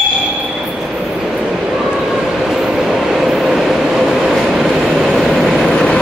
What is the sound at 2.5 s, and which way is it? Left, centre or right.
Train, centre.